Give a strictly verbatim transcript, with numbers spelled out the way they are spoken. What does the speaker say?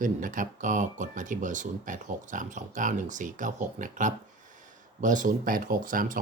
ขึ้นนะครับ ก็กดมาที่เบอร์ ศูนย์ แปด หก สาม สอง เก้า หนึ่ง สี่ เก้า หก นะครับ เบอร์ ศูนย์ แปด หก สาม สอง